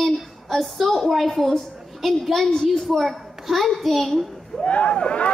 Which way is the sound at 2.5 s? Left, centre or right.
Centre.